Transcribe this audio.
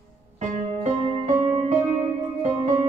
(no speech)